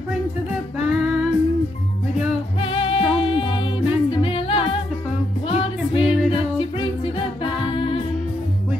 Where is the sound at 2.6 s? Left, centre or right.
Left.